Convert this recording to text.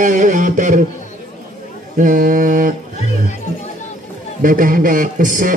यहाँ पर मैं कहूँगा।